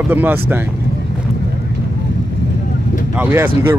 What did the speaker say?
The Mustang. We had some good